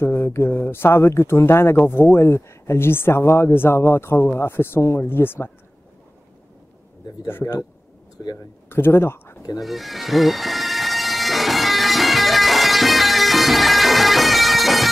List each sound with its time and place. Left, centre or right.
0.0 s speech: left
7.2 s speech: left
8.6 s speech: left
9.6 s music: centre